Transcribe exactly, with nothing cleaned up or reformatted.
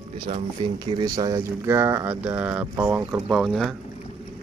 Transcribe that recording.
Di samping kiri saya juga ada pawang kerbaunya.